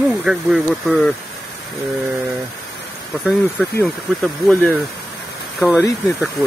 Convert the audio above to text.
Ну, как бы вот по сравнению с Софией, он какой-то более колоритный такой.